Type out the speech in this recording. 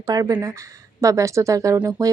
পারবে না বা ব্যস্ততার কারণে হয়ে।